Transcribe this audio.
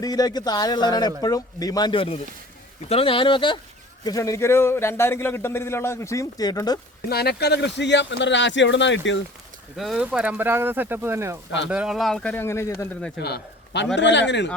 കിലോയ്ക്ക് താഴെയുള്ളവരാണ് എപ്പോഴും ഡിമാൻഡ് വരുന്നത്. ഇത്ര ഞാനുമൊക്കെ കൃഷിയുണ്ട്. എനിക്കൊരു 2000 കിലോ കിട്ടുന്ന രീതിയിലുള്ള കൃഷിയും ചെയ്തിട്ടുണ്ട്. നനക്കാതെ കൃഷി ചെയ്യാം എന്നൊരു ആശയം എവിടെ നിന്നാണ് കിട്ടിയത്? ഇത് പരമ്പരാഗത സെറ്റപ്പ് തന്നെയാണ്. പണ്ടുള്ള ആൾക്കാർ അങ്ങനെ ചെയ്തോണ്ടിരുന്ന. പണ്ട് മുതലേ അങ്ങനെയാണ്.